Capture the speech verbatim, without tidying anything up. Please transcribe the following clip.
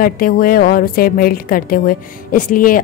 करते हुए और उसे मेल्ट करते हुए, इसलिए।